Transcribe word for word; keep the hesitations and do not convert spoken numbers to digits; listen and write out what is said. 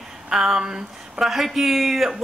Um, but I hope you